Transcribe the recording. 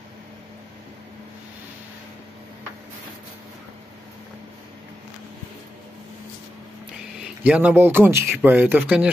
Я на балкончике поэтов, конечно.